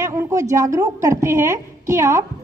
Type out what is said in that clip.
उनको जागरूक करते हैं कि आप।